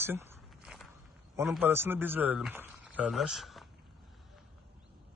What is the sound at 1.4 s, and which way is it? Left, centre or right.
Speech, centre.